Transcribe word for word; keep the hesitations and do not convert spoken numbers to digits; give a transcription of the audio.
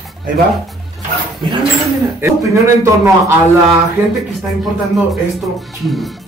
Ahí va. Mira, mira, mira. Opinión en torno a la gente que está importando esto chino.